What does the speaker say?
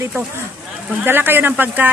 Dito. Magdala kayo ng pagkain.